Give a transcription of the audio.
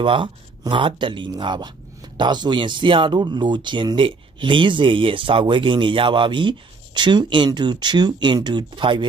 ပါ 5တလီ5ပါ။ဒါဆိုရင်ဆရာတို့လိုချင်တဲ့40ရဲ့စာခွဲကိန်းတွေရပါပြီ။2 into 2 into 5ပဲ။